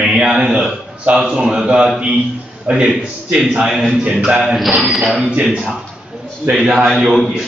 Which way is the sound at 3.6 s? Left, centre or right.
Centre.